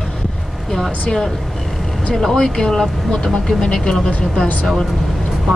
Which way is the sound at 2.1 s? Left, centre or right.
Centre.